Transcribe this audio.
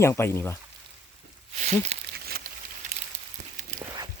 ยังไปนี่วะ หึ